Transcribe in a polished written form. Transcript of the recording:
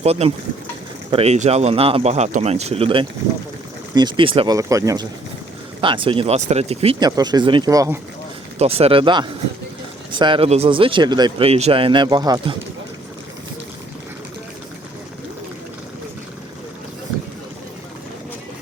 Великоднем приїжджало набагато менше людей, ніж після Великодня вже. А, сьогодні 23 квітня, то що зверніть увагу, то середа. В середу зазвичай людей приїжджає небагато.